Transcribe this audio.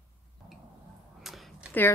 There.